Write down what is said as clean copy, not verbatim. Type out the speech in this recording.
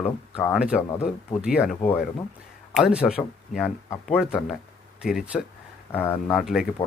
കാണിച്ചു തന്നു. അത് പുതിയ അനുഭവമായിരുന്നു. അതിനുശേഷം ഞാൻ അപ്പോൾ തന്നെ തിരിച്ച് നാട്ടിലേക്ക്.